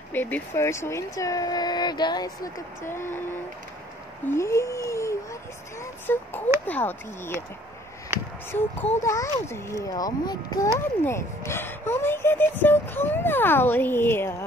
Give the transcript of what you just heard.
Baby first winter, guys, look at that. Yay, what is that? So cold out here. So cold out here. Oh my goodness. Oh my god, it's so cold out here.